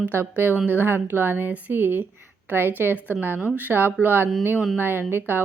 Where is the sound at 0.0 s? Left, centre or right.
Right.